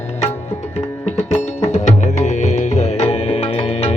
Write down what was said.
Hari Jai.